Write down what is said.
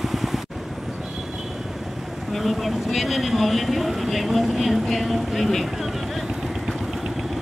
Who participated in All India and Red Varsity and Kerala India.